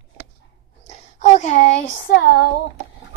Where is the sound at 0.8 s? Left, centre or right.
Left.